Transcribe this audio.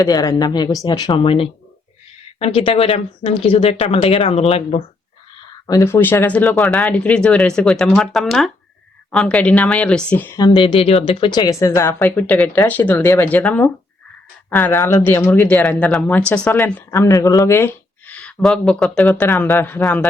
দিয়ে রান্দাম। হ্যাঁ কইছে হ্যাঁ সময় নেই। মানে কিতা কইরাম, কিছু তো একটা আমার লেগে রান্ধন লাগবো। ওই যে পুঁইশাক আছিল কটা, এটি ফ্রিজে হয়ে রয়েছে, কইতাম হরতাম না, অনকাইডি নামাইয়া লইছি। দিয়ে দিয়ে অর্ধেক পচে গেছে, যা পাই কুইটা কাইটা শীতল দিয়ে বাজিয়ে দামু, আর আলু দিয়া মুরগি দিয়া রান্দালাম। আচ্ছা চলেন আপনার লগে বক বক করতে করতে রান্দা রান্দা।